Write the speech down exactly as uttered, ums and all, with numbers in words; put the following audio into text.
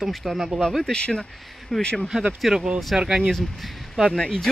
Том, что она была вытащена. В общем, адаптировался организм. Ладно, идем.